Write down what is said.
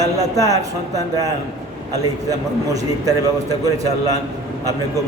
আল্লাহ তার সন্তানরা আল্লাহ মসজিদ ইফতারের ব্যবস্থা করেছে, আল্লাহ আপনি।